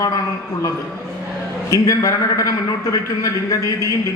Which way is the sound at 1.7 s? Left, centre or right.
Left.